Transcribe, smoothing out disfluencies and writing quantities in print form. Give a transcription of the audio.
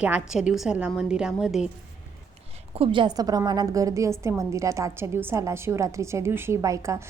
की आजच्या दिवसाला मंदिरामध्ये खूप जास्त प्रमाणात गर्दी असते. मंदिरात आजच्या दिवसाला शिवरात्रीच्या दिवशी बायका.